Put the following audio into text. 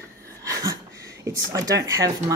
I don't have much.